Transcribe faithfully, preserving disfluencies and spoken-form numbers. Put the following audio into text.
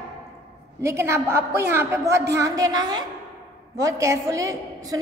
लेकिन अब आपको यहाँ पे बहुत ध्यान देना है, बहुत केयरफुली सुन।